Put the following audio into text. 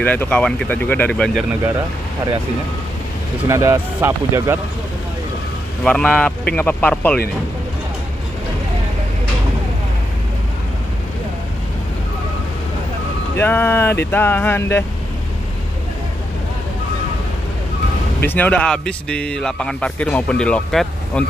Itu kawan kita juga dari Banjarnegara variasinya. Di sini ada sapu jagat warna pink apa purple ini. Ya, ditahan deh. Bisnya udah habis di lapangan parkir maupun di loket.